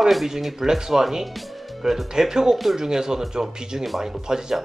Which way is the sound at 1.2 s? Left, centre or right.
Centre.